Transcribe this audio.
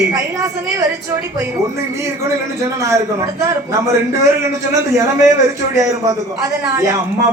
கைலாசமே வெறிச்சோடி போயிரும். ஒண்ணு நீ இருக்கணும், இல்லைன்னு சொன்னா நான் இருக்கணும். அப்படித்தான் இருக்கும். நம்ம ரெண்டு பேரும் இல்லைன்னு சொன்னா இந்த இடமே வெறிச்சோடி ஆயிரும் பாத்துக்கோ. அதனால என் அம்மா.